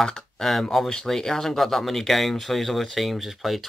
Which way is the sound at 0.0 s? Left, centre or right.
Left.